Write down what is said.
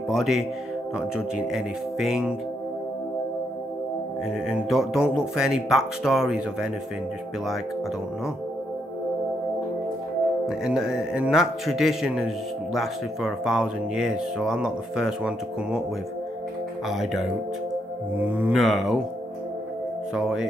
Not judging anything. And don't look for any backstories of anything. Just be like, I don't know. And that tradition has lasted for 1,000 years, so I'm not the first one to come up with I don't know. So